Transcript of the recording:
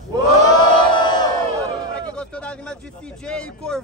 Barulho pra quem gostou das rimas de CJ e Corvo.